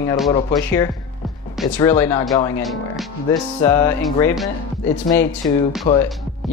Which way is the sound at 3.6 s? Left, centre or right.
Centre.